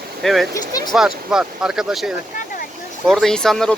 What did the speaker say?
Evet. Var var. Arkada şey. Orada insanlar.